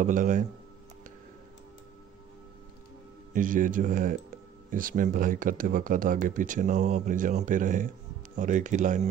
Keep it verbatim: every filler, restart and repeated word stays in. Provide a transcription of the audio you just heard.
लगाएं। ये जो है इसमें भराई करते वक्त आगे पीछे ना हो, अपनी जगह पे रहे और एक ही लाइन में।